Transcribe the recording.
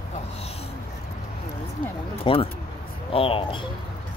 Corner. Oh.